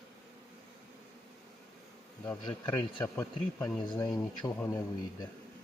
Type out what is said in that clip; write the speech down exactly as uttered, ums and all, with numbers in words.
Да, вже крильця потріпані, з неї нічого не вийде.